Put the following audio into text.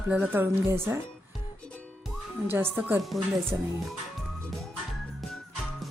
आपल्याला तळून घ्यायचा आहे, जास्त करपून द्यायचं नाही.